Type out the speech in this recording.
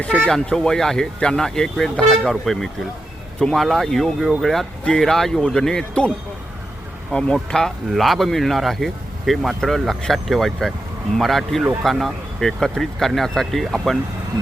ज्यांचं वय आहे त्यांना एक वेळ 10,000 रुपये मिळतील. तुम्हाला योगवेगळ्या 13 योजनेतून मोठा लाभ मिळणार आहे, हे मात्र लक्षात ठेवायचं आहे. मराठी लोकांना एकत्रित करण्यासाठी आपण.